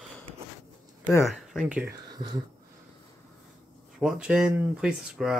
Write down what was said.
But anyway, thank you for watching. Please subscribe.